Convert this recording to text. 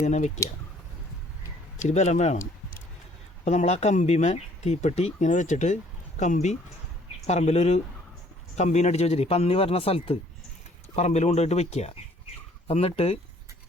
ഇങ്ങനെ വെക്കുക. ഇച്ചിരി ബലം വേണം. അപ്പോൾ നമ്മൾ ആ കമ്പിമേ തീപ്പെട്ടി ഇങ്ങനെ വെച്ചിട്ട് കമ്പി പറമ്പിലൊരു കമ്പീനടിച്ച് വെച്ചിട്ട് പന്നി വരുന്ന സ്ഥലത്ത് പറമ്പിൽ കൊണ്ടുപോയിട്ട് വെക്കുക. എന്നിട്ട്